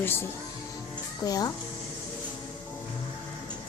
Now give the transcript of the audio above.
수 있고요.